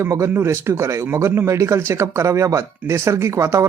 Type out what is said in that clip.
મગરનું rescue કરાયું. મગરનું medical checkup કરાવ્યા બાદ નૈસર્ગિક વાતાવરણ.